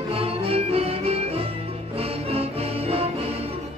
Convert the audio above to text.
(no speech)